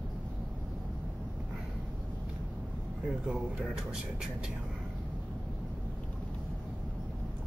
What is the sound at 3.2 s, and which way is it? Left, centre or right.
Speech, centre.